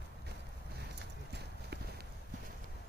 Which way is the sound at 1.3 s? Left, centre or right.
Right.